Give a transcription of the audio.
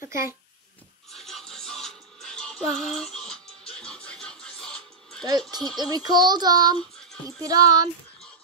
Okay. Wow. Don't keep the record on. Keep it on.